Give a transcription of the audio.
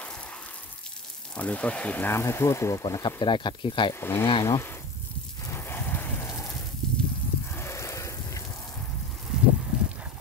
ตอนนี้ก็ฉีดน้ำให้ทั่วตัวก่อนนะครับ จะได้ขัดขี้ไคลออกง่ายๆเนาะ